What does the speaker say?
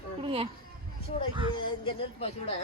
கொடுங்க. சூட இங்க நிறுத்துப்பா சூட.